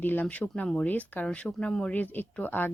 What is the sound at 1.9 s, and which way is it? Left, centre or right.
Speech, left.